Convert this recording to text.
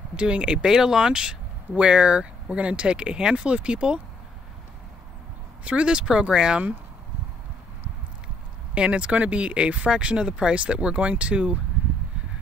Doing a beta launch where we're going to take a handful of people through this program, and it's going to be a fraction of the price that we're going to